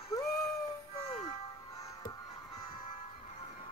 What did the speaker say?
Woo!